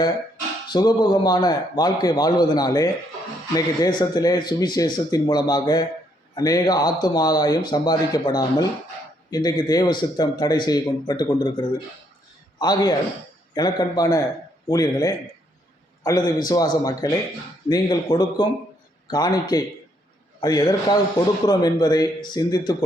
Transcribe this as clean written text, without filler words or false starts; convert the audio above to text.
சுகபோகமான வாழ்க்கை வாழ்வதனாலே இன்றைக்கு தேசத்திலே சுவிசேஷத்தின் மூலமாக அநேக ஆத்தும ஆதாயம் சம்பாதிக்கப்படாமல் இன்றைக்கு தேவ சித்தம் தடை செய்யப்பட்டு கொண்டிருக்கிறது. ஆகையால் எனக்கன்பான ஊழியர்களே அல்லது விசுவாச மக்களே, நீங்கள் கொடுக்கும் காணிக்கை அது எதற்காக கொடுக்கிறோம் என்பதை சிந்தித்து.